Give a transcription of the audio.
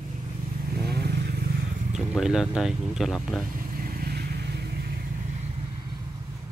Đó. Chuẩn bị lên đây, những chậu lọc đây.